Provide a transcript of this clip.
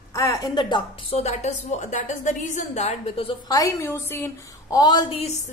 in the duct. So that is the reason that because of high mucin, all these